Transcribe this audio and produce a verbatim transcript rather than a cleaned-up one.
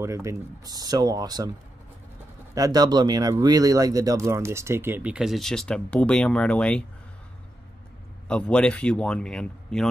Would have been so awesome. That doubler, man, I really like the doubler on this ticket because it's just a boom bam right away of what if you won, man. You know.